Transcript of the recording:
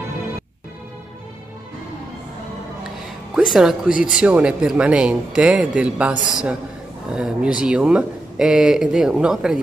Questa è un'acquisizione permanente del Bass Museum ed è un'opera di